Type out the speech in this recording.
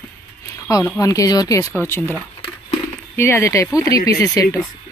అవును, 1 కేజీ వరకు వేసుకోవచ్చు ఇందులో. ఇది అదే type 3 pieces set.